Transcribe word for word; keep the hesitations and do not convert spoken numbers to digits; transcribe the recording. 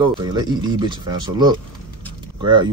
Go. So let's eat these bitches, fam. So look, grab you.